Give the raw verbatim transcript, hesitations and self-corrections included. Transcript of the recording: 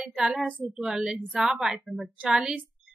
ताला है सूरत अल-अहज़ाब आयत नंबर चालीस।